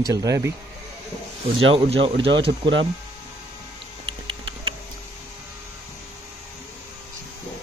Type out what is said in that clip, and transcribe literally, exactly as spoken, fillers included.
चल रहा है अभी। उठ जाओ उठ जाओ उठ जाओ छुटकू राम।